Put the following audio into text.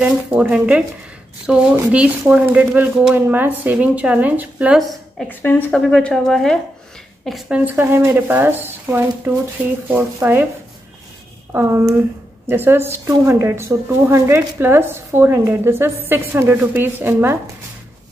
And 400. So these 400 will go in my saving challenge, plus expense का भी बचा हुआ है। Expense का है मेरे पास 1 2 3 4 5, this is 200. So 200 plus 400, this is 600 rupees in my